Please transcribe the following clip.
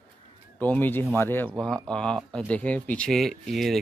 Tommy जी हमारे वहाँ देखें पीछे, ये।